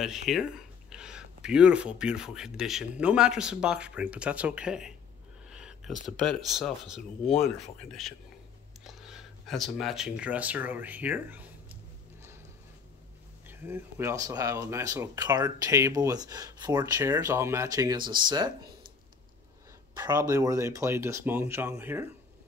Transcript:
Here. Beautiful, beautiful condition. No mattress and box spring, but that's okay because the bed itself is in wonderful condition. Has a matching dresser over here. Okay. We also have a nice little card table with four chairs all matching as a set. Probably where they played this Mahjong here.